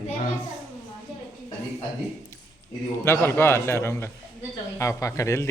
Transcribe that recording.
అది ఇది. లోపలికో అట్లే రూమ్లో అక్కడ వెళ్ళి.